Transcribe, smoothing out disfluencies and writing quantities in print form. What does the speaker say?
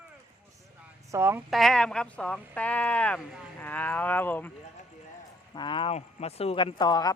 2 แต้มครับ2 แต้มเอาครับผม มาสู้กันต่อครับ